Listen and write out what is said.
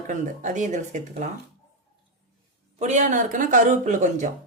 அதையும் இதில் சேர்த்துக்கலாம். பொடியாக நறுக்குன்னா கருவேப்பிலை கொஞ்சம்.